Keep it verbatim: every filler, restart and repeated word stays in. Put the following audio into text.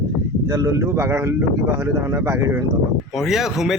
এতিয়া ল'লেও বাগাৰ হ'লেও কিবা হ'লেও তাৰমানে বাগৰি তলত। বঢ়িয়া ঘুমে।